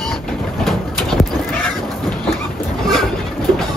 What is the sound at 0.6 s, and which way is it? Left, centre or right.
Cat, centre.